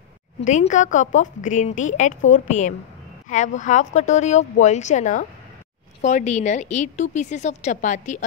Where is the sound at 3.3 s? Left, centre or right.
Left.